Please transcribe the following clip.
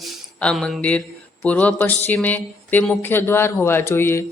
આ મંદિર પૂર્વ પશ્ચિમે બે મુખ્ય દ્વાર હોવા જોઈએ.